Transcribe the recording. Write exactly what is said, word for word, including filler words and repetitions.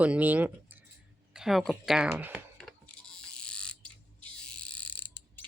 ขนมิง เข้ากับกาว